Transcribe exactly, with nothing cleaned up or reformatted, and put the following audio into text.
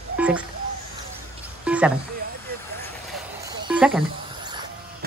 Sixth. Seventh. Second.